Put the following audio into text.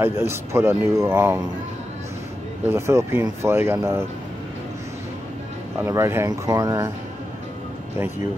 I just put a new, there's a Philippine flag on the right hand corner. Thank you.